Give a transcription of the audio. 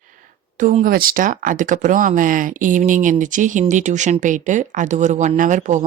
தூங்க வச்சிட்டா அதுக்கப்புறம் அவன் ஈவினிங் எழுந்திரிச்சி ஹிந்தி டியூஷன் போயிட்டு அது ஒரு 1 ஹவர் போவான்.